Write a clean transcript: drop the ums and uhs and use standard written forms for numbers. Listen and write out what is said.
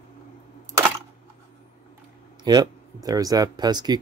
Yep, there's that pesky